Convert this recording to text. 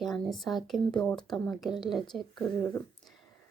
Yani sakin bir ortama girilecek görüyorum.